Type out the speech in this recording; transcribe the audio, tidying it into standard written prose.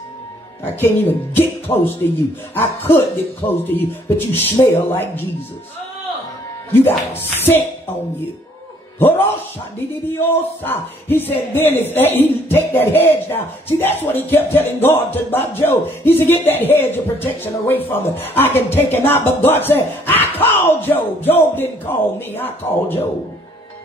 I can't even get close to you. I could get close to you, but you smell like Jesus. You got a scent on you. He said, then it's that he take that hedge down. See, that's what he kept telling God about Job. He said, get that hedge of protection away from him. I can take him out. But God said, I called Job. Job didn't call me. I called Job.